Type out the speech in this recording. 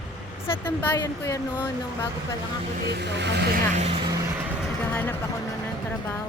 Sa tambayan ko yan noon, nung bago pa lang ako dito. Kasi nga, naghahanap ako noon ng trabaho.